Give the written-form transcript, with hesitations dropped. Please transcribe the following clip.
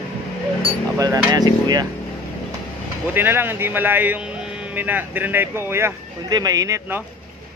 Papalitan na yan si kuya. Buti na lang hindi malayo yung dinrive ko, kuya. Kundi mainit, no?